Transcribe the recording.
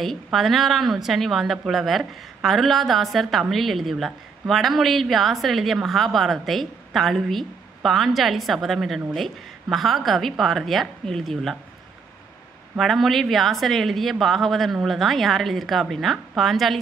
16ஆம் நூற்றாண்டில் வாழ்ந்த புலவர் அருளாதாசர் தமிழில் எழுதியுள்ளார். வடமொழியில் வியாசர் எழுதிய மகாபாரதத்தை தழுவி பாஞ்சாலி சபதம் என்ற நூலை மகாகவி பாரதியார் எழுதியுள்ளார். வடமொழியில் வியாசர் எழுதிய பாகவத நூலை தான் யார் எழுதியிருக்கா அப்படின்னா பாஞ்சாலி.